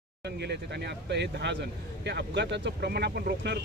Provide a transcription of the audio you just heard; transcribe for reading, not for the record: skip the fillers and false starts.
गेले आहेत आणि आत्ता हे 10 जण, हे अपघाताचं प्रमाण आपण रोखणार.